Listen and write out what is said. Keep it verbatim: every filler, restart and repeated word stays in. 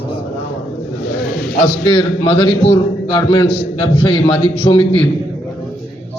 আজকের মাদারীপুর গার্মেন্টস ব্যবসায়ী মালিক সমিতির।